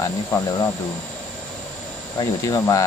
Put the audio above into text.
อันนี้ความเร็วรอบดู ก็อยู่ที่ประมาณ